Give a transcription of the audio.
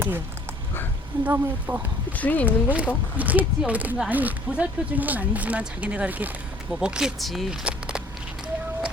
너무 예뻐. 주인 있는 건가? 있겠지 어딘가. 아니 보살펴 주는 건 아니지만 자기네가 이렇게 뭐 먹겠지.